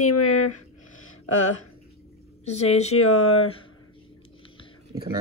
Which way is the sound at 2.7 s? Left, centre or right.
Left.